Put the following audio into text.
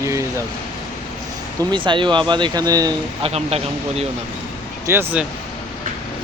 হয়ে যাবে। তুমি চাইও আবার এখানে আকাম টাকাম করিও না, ঠিক আছে?